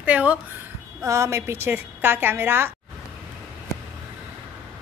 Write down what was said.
हो। मैं पीछे का कैमरा।